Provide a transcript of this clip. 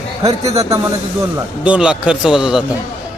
खर्च जाता म्हणायचं 2 लाख. 2 लाख खर्च वजा जाता.